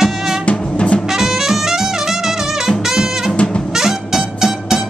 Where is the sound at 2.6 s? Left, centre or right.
Centre.